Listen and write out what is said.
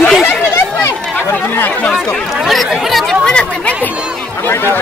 Come on, let's go.